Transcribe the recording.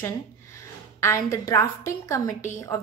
And the drafting committee of